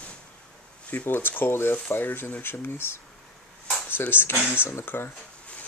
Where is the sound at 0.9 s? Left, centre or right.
Left.